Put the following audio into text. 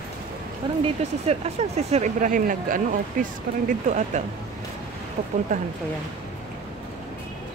Parang dito si Sir, asan si Sir Ibrahim nag ano, office? Parang dito ata. Pupuntahan ko yan.